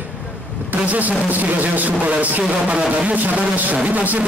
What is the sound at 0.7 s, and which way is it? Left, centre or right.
A man's voice, right.